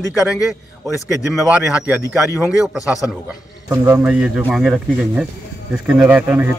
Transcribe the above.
करेंगे और इसके जिम्मेवार यहाँ के अधिकारी होंगे और प्रशासन होगा। संदर्भ में ये जो मांगे रखी गई हैं, इसके निराकरण हेतु।